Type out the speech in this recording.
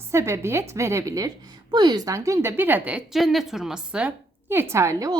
Sebebiyet verebilir. Bu yüzden günde bir adet cennet hurması yeterli.